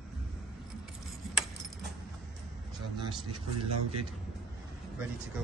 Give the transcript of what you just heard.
So nicely fully loaded, ready to go.